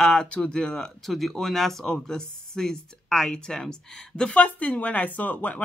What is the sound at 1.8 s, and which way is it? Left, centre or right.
Speech, centre.